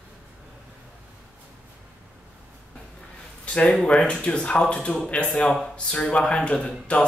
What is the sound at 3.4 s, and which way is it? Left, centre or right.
Speech, left.